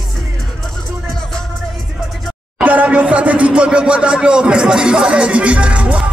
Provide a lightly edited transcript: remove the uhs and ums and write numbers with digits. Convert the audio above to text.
Dare a mio frate tutto il mio guadagno per fargli fare di vita.